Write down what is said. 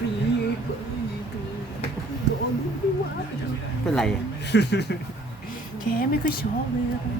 เป็นไรอะ แกไม่ค่อยชอบเลย